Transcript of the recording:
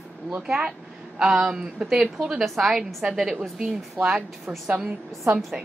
look at. But they had pulled it aside and said that it was being flagged for something.